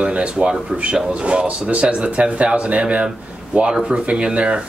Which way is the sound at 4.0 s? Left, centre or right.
Right.